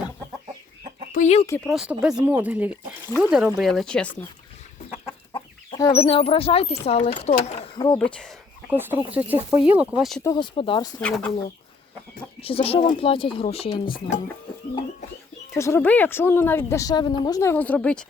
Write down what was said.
Поїлки просто безмозглі люди робили, чесно. Ви не ображайтеся, але хто робить конструкцію цих поїлок, у вас чи то господарства не було. Чи за що вам платять гроші, я не знаю. Тож роби, якщо воно навіть дешеве, не можна його зробити.